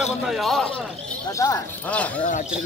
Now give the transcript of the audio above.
வந்தாயா? தாத்தா.